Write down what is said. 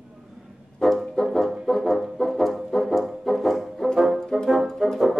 (no speech)